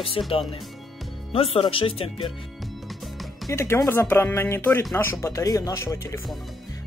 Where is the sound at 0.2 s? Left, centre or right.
Left.